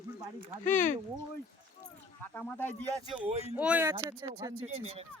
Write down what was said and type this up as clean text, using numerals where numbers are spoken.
বাড়ির ঘাট দিয়ে ওই ছাতা মাথায় দিয়ে আছে ওই। ওই আচ্ছা আচ্ছা আচ্ছা আচ্ছা আচ্ছা। নেমেছে।